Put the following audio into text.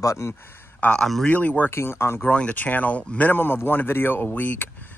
Button. I'm really working on growing the channel, minimum of one video a week.